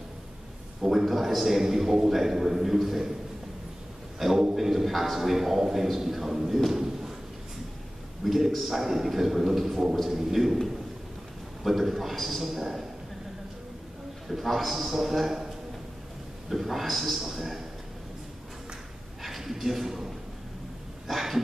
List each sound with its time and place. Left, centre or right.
0.7 s a man's voice: centre
4.2 s a man's voice: centre
6.7 s a sound: centre
8.2 s a man's voice: centre
11.6 s a man's voice: centre
14.2 s a man's voice: centre
19.2 s speech: centre
21.1 s a sound: centre